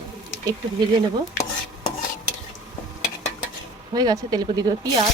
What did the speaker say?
একটু ভেজে নেব। হয়ে গেছে, তেলের উপর দিয়ে দেবো পেঁয়াজ।